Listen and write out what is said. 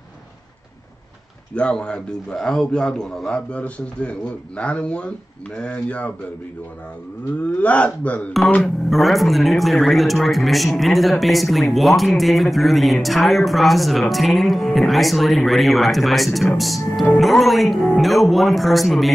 Y'all gonna have to do, but I hope y'all doing a lot better since then. What, 9-1? Man, y'all better be doing a lot better. A rep from the Nuclear Regulatory Commission ended up basically walking David through the entire process of obtaining and isolating radioactive isotopes. Normally, no one person would be